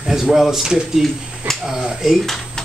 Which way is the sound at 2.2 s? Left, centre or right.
Centre.